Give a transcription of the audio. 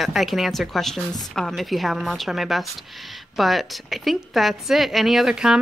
I can answer questions if you have them. I'll try my best. But I think that's it. Any other comments?